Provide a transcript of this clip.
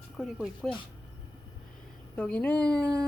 끓이고 있고요. 여기는